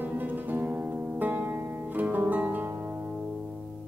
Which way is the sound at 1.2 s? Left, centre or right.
Right.